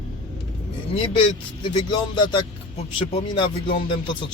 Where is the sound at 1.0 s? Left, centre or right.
Left.